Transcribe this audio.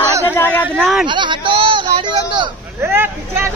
आगे जा रहे अदनान। अरे हटो, गाड़ी बंद।